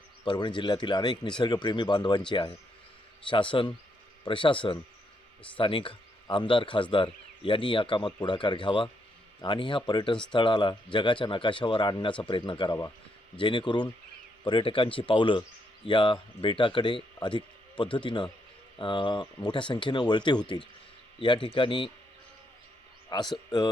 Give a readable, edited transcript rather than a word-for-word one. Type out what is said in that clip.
परभणी जिल्ह्यातील अनेक निसर्गप्रेमी बांधवांची आहे. शासन, प्रशासन, स्थानिक आमदार, खासदार यांनी या कामात पुढाकार घ्यावा आणि ह्या पर्यटन स्थळाला जगाच्या नकाशावर आणण्याचा प्रयत्न करावा, जेणेकरून पर्यटकांची पावलं या बेटाकडे अधिक पद्धतीनं मोठ्या संख्येनं वळते होतील. या ठिकाणी असं.